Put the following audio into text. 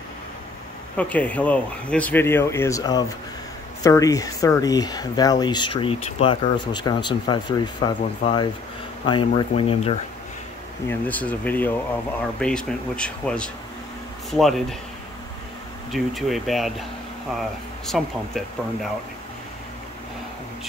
Okay, hello. This video is of 3030 Valley Street, Black Earth, Wisconsin, 53515. I am Rick Wingender, and this is a video of our basement, which was flooded due to a bad sump pump that burned out, which